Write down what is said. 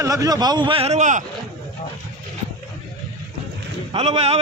લખજો ભાવુભાઈ હરવા. હાલો ભાઈ આવે.